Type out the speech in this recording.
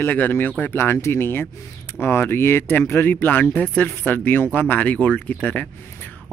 गर्मियों का प्लांट ही नहीं है और ये टेम्पररी प्लांट है सिर्फ सर्दियों का, मैरीगोल्ड की तरह।